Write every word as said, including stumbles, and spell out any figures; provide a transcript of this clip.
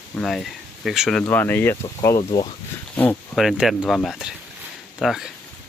В неї. Якщо не два не є, то коло двох. Ну, орієнтир два метри. Так.